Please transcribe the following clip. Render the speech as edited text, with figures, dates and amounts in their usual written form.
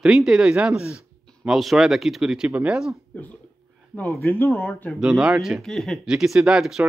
32 anos? É. Mas o senhor é daqui de Curitiba mesmo? Não, eu vim do norte. Do norte? De que cidade que o senhor